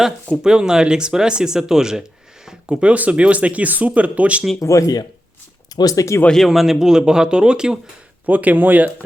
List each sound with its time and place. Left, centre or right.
0.3 s speech: centre
4.6 s speech: left
5.7 s speech: left
6.2 s speech: centre
8.3 s speech: right